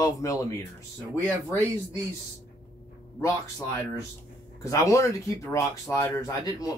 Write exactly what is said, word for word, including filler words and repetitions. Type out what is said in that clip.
Millimeters. So we have raised these rock sliders because I wanted to keep the rock sliders. I didn't want